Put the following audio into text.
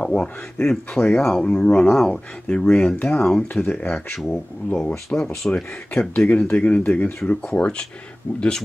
Well, they didn't play out and run out. They ran down to the actual lowest level. So they kept digging and digging and digging through the quartz. This